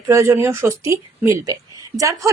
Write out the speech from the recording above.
প্রয়োজনীয় স্বস্তি মিলবে, যার ফলে।